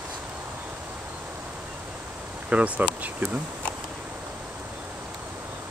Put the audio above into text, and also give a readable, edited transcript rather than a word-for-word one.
Красавчики, да?